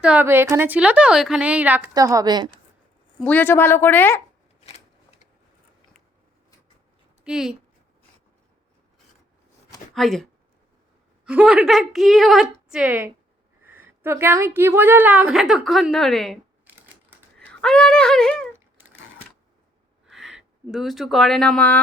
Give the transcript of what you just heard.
হবে, এখানে ছিল তো এখানেই রাখতে হবে, বুঝেছো ভালো করে? কি হাই দে, ওটা কি হচ্ছে? তোকে আমি কি বোঝালাম এতক্ষণ ধরে? আরে আরে আরে, দুষ্টু করে না মা।